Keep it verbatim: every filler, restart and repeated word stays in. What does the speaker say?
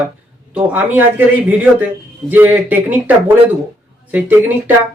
তো আমি আজকের এই ভিডিওতে যে টেকনিকটা বলে দেবো, সেই টেকনিকটা।